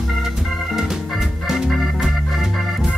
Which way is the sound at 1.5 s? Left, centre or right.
Centre.